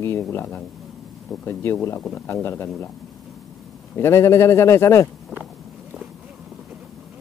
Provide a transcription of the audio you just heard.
Ni pula kang. Tu kerja pula aku nak tanggalkan pula. Ni sana, sana, sana, sana, sana.